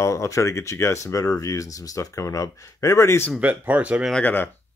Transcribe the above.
I'll try to get you guys some better reviews and some stuff coming up. If anybody needs some Vette parts, I mean, I got a